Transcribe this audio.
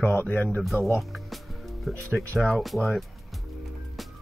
Caught the end of the lock that sticks out like.